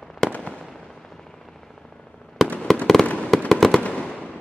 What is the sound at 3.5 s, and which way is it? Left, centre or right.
Fireworks, centre.